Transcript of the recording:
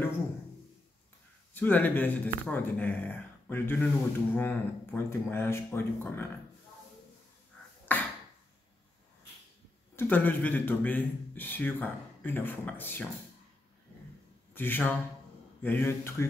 Allez-vous? Si vous allez bien, c'est extraordinaire. Aujourd'hui, nous nous retrouvons pour un témoignage hors du commun. Tout à l'heure, je vais de tomber sur une information. Du genre, il y a eu un truc.